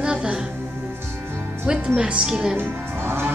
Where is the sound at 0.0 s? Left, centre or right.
Centre.